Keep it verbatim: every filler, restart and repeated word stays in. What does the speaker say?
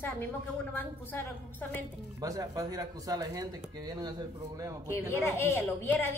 Mismo que uno va a acusar justamente. Vas a, vas a ir a acusar a la gente que vienen a hacer problemas. Que viera ella, lo viera.